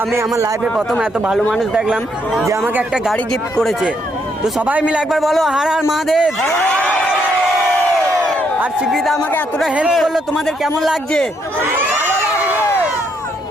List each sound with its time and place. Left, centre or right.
1.3 s speech: centre
3.6 s speech: centre
4.6 s a man's voice: centre
5.1 s speech: centre
6.5 s speech: centre
8.9 s speech: centre
11.6 s crowd: right